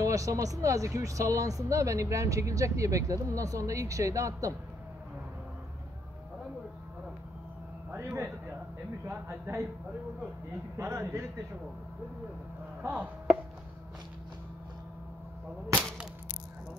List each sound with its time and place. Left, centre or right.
0.0 s speech: right
8.0 s a sound: right
9.5 s speech: right
10.8 s speech: right
12.8 s speech: right